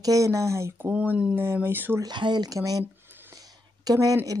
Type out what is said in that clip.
مكانة، هيكون ميسور الحال كمان.